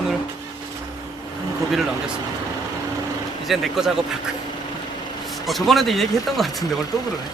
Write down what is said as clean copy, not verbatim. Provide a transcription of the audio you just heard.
오늘 한 고비를 넘겼습니다. 이젠 내 거 작업할 거야. 저번에도 이 얘기 했던 것 같은데 오늘 또 그러네.